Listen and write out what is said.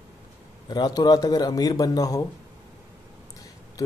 रातों रात अगर अमीर बनना हो तो।